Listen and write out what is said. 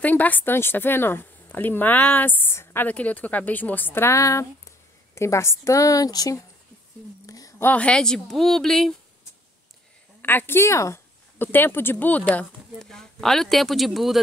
Tem bastante, tá vendo, ó? Ali mais. Ah, daquele outro que eu acabei de mostrar. Tem bastante. Ó, Red Bubble. Aqui, ó, o Tempo de Buda. Olha o Tempo de Buda.